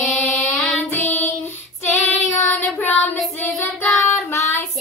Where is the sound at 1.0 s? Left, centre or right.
Left.